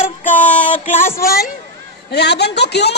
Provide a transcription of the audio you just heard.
Class 1, Ravan को क्यों?